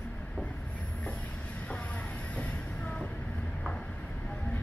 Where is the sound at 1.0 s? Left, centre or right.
Left.